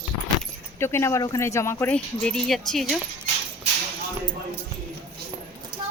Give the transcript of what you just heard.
Token আবার ওখানে জমা করে বেরিয়ে যাচ্ছি। এই যে।